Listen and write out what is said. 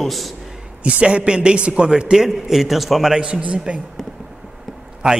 E se arrepender e se converter, Ele transformará isso em desempenho. Aí